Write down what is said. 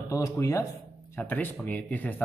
Todo oscuridad, o sea, 3, porque tienes que estar.